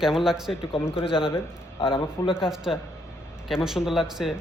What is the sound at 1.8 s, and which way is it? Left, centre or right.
Speech, left.